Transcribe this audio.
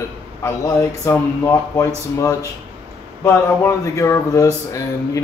I like, some not quite so much. But I wanted to go over this and, you